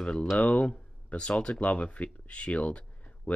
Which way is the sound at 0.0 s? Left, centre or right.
Left.